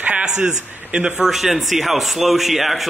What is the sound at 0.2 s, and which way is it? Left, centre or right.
A man's voice, centre.